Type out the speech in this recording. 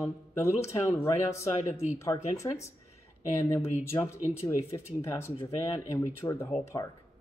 The little town right outside of the park entrance, and then we jumped into a 15-passenger van and we toured the whole park.